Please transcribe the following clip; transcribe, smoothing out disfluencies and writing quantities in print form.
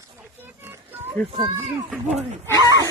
Here comes the money.